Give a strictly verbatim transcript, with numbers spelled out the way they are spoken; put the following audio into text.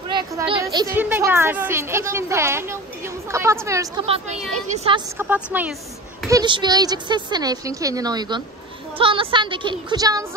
Buraya kadar Dur, Eflin de gelsin. Eflin de. Kapatmıyoruz, kapatmıyoruz. Eflin sensiz kapatmayız. Peluş bir ayıcık seçsene Eflin kendine uygun. Tuana sen de kucağınıza.